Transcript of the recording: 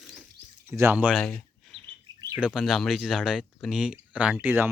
जांभळ आहे, इकडे पण जांभळीची झाडं आहेत, पण ही रानटी जांभळ.